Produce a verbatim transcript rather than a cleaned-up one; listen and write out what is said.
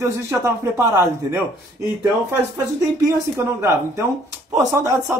Os vídeos já tava preparado, entendeu? Então faz, faz um tempinho assim que eu não gravo. Então, pô, saudade, saudade.